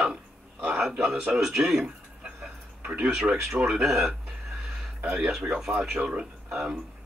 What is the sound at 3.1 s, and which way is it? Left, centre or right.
Speech, centre.